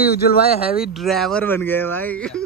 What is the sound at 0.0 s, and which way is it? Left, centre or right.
Speech, left.